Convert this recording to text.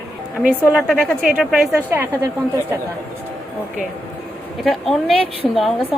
আমি সোলারটা দেখাচ্ছি, এটার প্রাইস আসছে 1050 টাকা। ওকে, এটা অনেক সুন্দর, আমার কাছে।